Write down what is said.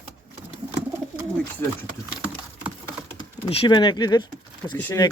Bu ikisi de küptür. Dişi beneklidir. Miski sinek.